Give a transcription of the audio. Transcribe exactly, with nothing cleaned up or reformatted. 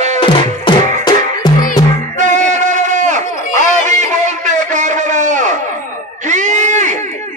না, না, না, না, আমি বলতে পারবো না। কি?